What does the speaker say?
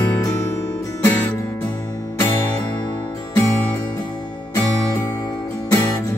(no speech)